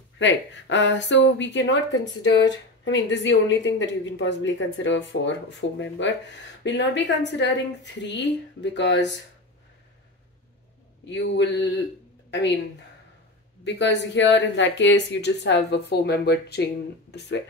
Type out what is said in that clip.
Right, so we cannot consider, I mean, this is the only thing that you can possibly consider for a 4-member. We'll not be considering 3 because you will, I mean, because here in that case you just have a 4-membered chain this way.